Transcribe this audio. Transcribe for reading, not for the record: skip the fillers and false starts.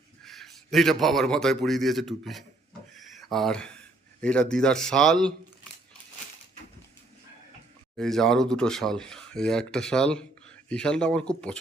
এইটা বাবার মাথায় পরিয়ে দিয়েছে টুপি। আর এইটা দিদার শাল। এই যে আরও দুটো শাল, এই একটা শাল, এই শালটা আমার খুব পছন্দ।